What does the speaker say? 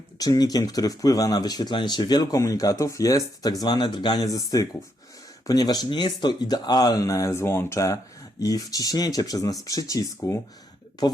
Czynnikiem, który wpływa na wyświetlanie się wielu komunikatów, jest tak zwane drganie zestyków. Ponieważ nie jest to idealne złącze i wciśnięcie przez nas przycisku